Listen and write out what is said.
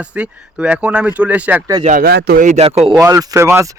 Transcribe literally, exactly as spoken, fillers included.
আসছি। তো এখন আমি চলে এসেছি একটা জায়গায়। তো এই দেখো, ওয়ার্ল্ড ফেমাস।